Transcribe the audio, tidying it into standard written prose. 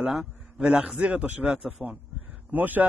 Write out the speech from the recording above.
ולהחזיר את תושבי הצפון. כמו שהיה.